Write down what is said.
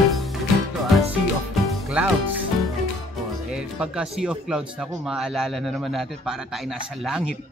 Ito, Sea of Clouds. Oh, eh, pagka Sea of Clouds na ko, maaalala na naman natin para tayo nasa langit.